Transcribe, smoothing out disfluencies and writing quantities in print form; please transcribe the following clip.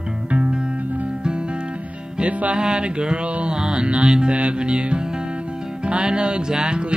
If I had a girl on 9th Avenue, I know exactly.